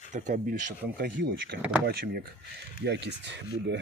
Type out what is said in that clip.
Така більша тонка гілочка. Побачимо, як якість буде.